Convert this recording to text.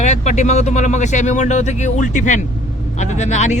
सगळ्यात पाठीमागं तुम्हाला मग आम्ही म्हणलं होतं की उलटी फॅन, आता त्यांना आणि.